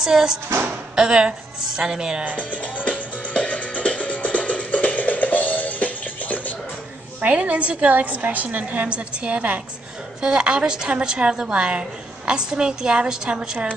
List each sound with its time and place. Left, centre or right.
0.0 s a woman's voice: centre
2.3 s music: left
7.3 s a woman's voice: right